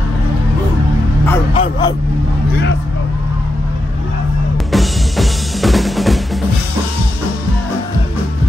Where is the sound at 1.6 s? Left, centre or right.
Centre.